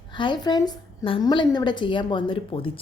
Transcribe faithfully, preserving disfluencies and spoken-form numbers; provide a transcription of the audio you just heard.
Hi friends, നമ്മൾ ഇന്നിവിടെ ചെയ്യാൻ പോകുന്നൊരു പൊതി.